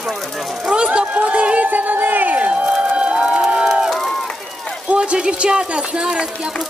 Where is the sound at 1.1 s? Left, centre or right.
Right.